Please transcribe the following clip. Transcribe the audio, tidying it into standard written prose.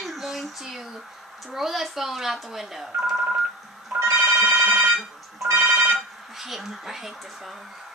I'm going to throw that phone out the window. I hate the phone.